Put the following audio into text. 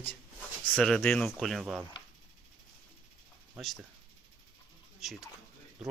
Всередину в колінвал. Бачите? Чітко.